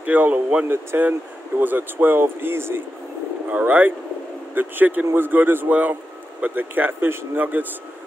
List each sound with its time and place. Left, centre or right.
0.0 s speech: right
3.4 s speech: right
7.3 s speech: right